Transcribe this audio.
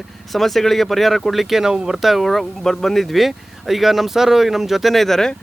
ಸಮಸ್ಯೆಗಳಿಗೆ ಪರಿಹಾರ ಕೊಡಲಿಕ್ಕೆ ನಾವು ಬಂದಿದ್ವಿ. ಈಗ ನಮ್ಮ ಸರ್ ನಮ್ಮ ಜೊತೆನೇ ಇದ್ದಾರೆ.